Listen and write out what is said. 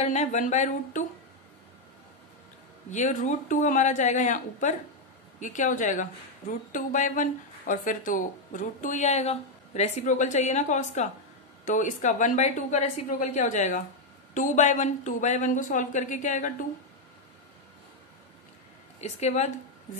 करना है 1/√2, ये √2 हमारा जाएगा यहाँ ऊपर, ये क्या हो जाएगा √2/1, और फिर तो √2 ही आएगा। रेसिप्रोकल चाहिए ना कॉस का, तो इसका 1/2 का रेसिप्रोकल क्या हो जाएगा 2/1, 2/1 को सॉल्व करके क्या आएगा 2। इसके बाद।